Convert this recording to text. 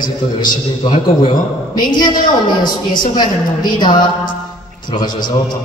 또 열심히 또 할 거고요. 明天呢，我们也是会很努力的。 들어가셔서.